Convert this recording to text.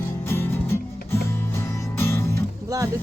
Владик.